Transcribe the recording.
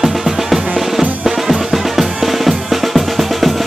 (no speech)